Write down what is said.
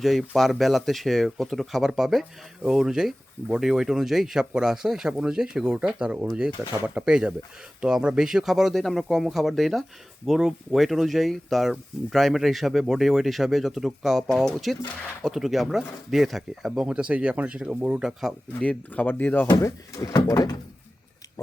পার বেলাতে সে কতটুকু খাবার পাবে ও অনুযায়ী, বডি ওয়েট অনুযায়ী হিসাব করা আছে, হিসাব অনুযায়ী সে গরুটা তার অনুযায়ী তার খাবারটা পেয়ে যাবে। তো আমরা বেশিও খাবারও দিই না, আমরা কমও খাবার দিই না। গরু ওয়েট অনুযায়ী তার ড্রাই ম্যাটার হিসাবে, বডি ওয়েট হিসাবে যতটুকু পাওয়া উচিত অতটুকু আমরা দিয়ে থাকি। এবং হচ্ছে যে এখন সেটা গরুটা খাবার দিয়ে দেওয়া হবে একটু পরে।